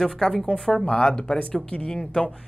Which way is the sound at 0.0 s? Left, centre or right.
Centre.